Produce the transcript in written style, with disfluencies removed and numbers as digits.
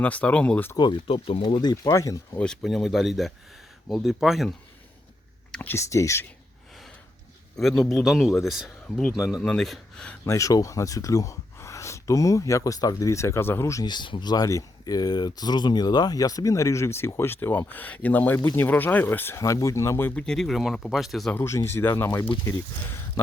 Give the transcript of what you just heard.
На старому листкові, тобто молодий пагін, ось по ньому й далі йде. Молодий пагін чистіший. Видно, блуданули десь. Блуд на них знайшов на цю тлю. Тому якось так, дивіться, яка загруженість взагалі. Зрозуміло, да? Я собі наріжу живців, хочете вам. І на майбутній врожай, ось на майбутній рік вже можна побачити, загруженість йде на майбутній рік.